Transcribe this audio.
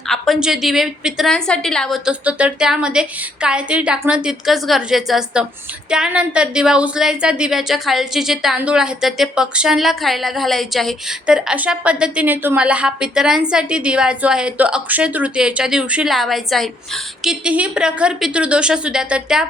आपण जे दिवे पितरांसाठी लावत असतो तर त्यामध्ये काळे तीळ टाकणं तितकंच गरजेचं असतं. त्यानंतर दिवा उचलायचा, दिव्याच्या खालचे जे तांदूळ आहे तर ते पक्ष्यांना खायला घालायचे आहे. तर अशा पद्धतीने तुम्हाला हा पितरांसाठी दिवा जो आहे तो अक्षय तृतीयेच्या दिवशी लावायचा आहे. कितीही प्रखर पितृदोष असू द्या तर त्या